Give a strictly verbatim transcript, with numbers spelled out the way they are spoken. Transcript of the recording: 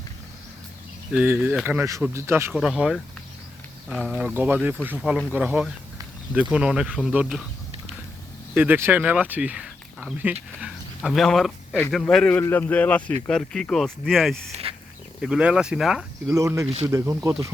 এই এখানে সবজি চাষ করা হয় আর গবাদি পশু পালন করা হয়। দেখুন অনেক সৌন্দর্য। এই দেখছেন এলাচি। আমি আমি আমার একজন বাইরে বললাম যে এলাচি, কার কি কস নিয়ে আইস, এগুলো এলাচি না, এগুলো অন্য কিছু। দেখুন কত।